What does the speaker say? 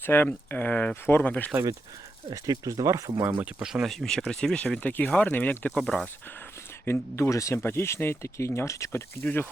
Це форма пішла від Strictus Dwarf, по-моєму, типу, що він ще красивіше, він такий гарний, він як дикобраз. Він дуже симпатичний, такий няшечко, такий дуже.